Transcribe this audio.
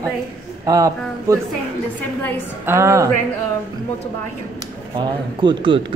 But the same place. I will rent a motorbike. 아, good, good.